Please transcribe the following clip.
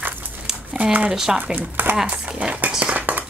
And a shopping basket.